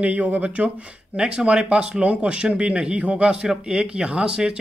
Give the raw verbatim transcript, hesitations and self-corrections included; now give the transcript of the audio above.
नहीं होगा बच्चों। नेक्स्ट हमारे पास लॉन्ग क्वेश्चन भी नहीं होगा, सिर्फ एक यहाँ से।